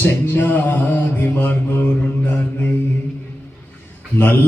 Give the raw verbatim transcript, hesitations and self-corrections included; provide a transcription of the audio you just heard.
ചങ്ങാതിമാർ നൂറുണ്ടാർന്നേ. നല്ല.